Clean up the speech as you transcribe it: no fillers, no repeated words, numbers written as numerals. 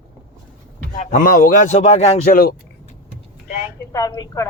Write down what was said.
అమ్మ, ఉగాది శుభాకాంక్షలు. Thank you sir, మీకు కూడా.